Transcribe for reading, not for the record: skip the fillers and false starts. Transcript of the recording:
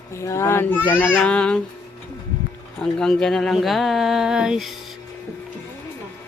Ayan, dyan na lang. Hanggang dyan na lang, guys.